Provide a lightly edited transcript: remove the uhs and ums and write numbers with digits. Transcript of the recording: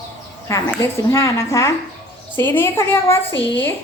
ค่ะหมายเลข15นะคะ สีนี้เขาเรียกว่าสี